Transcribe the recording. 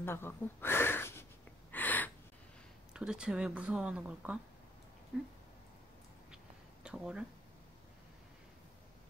나가고? 도대체 왜 무서워하는 걸까? 응? 저거를?